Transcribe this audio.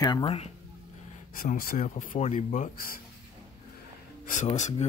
Camera. It's on sale for 40 bucks. So it's a good